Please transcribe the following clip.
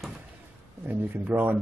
And you can grind